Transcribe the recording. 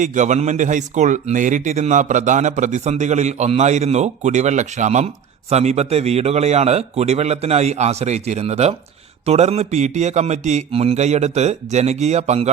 Government high school നേരിട്ടിരുന്ന പ്രധാന പ്രതിസന്ധികളിൽ ഒന്നായിരുന്നു കുടിവെള്ളക്ഷാമം. സമീപത്തെ വീടുകളെയാണ് കുടിവെള്ളത്തിനായി ആശ്രയിച്ചിരുന്നത്. തുടർന്ന് PTA committee മുൻകൈയെടുത്ത് ജനകീയ.